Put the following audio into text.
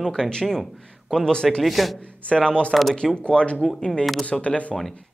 No cantinho, quando você clica, será mostrado aqui o código IMEI do seu telefone.